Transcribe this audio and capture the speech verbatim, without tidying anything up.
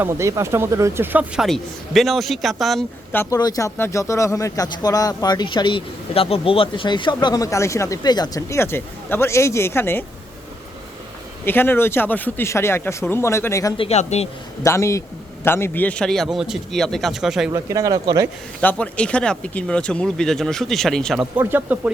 মধ্যে এই পাঁচটার মধ্যে রয়েছে সব শাড়ি, বেনারসি, কাতান, তারপর রয়েছে আপনার যত রকমের কাজ করা পার্টির শাড়ি, তারপর বৌভাতের শাড়ি, সব রকমের কালেকশন আপনি পেয়ে যাচ্ছেন, ঠিক আছে। তারপর এই যে এখানে এখানে রয়েছে আবার সুতির শাড়ি একটা শোরুম। মনে করেন এখান থেকে আপনি দামি দামি বিয়ের শাড়ি এবং হচ্ছে কি আপনি কাজ করা শাড়িগুলো কেনাকাটা করে। তারপর এখানে আপনি কিনবেন হচ্ছে মুরব্বীদের জন্য সুতির শাড়ি, ইনশাআল্লাহ পর্যাপ্ত।